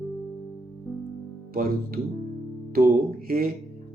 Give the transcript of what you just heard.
परंतु तो हे.